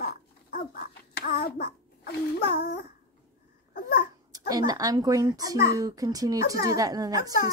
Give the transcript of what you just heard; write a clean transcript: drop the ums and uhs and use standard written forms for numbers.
And I'm going to continue to do that in the next few